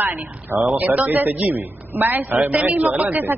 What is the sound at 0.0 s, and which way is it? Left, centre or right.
A woman's voice, right.